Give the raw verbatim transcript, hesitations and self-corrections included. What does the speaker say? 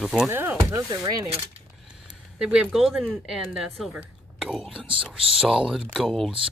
Before? No, those are brand new. We have gold and, and uh, silver. Gold and silver. Solid gold.